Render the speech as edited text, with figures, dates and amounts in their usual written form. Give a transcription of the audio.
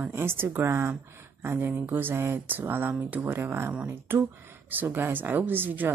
On Instagram, and then it goes ahead to allow me to do whatever I want to do. So guys, I hope this video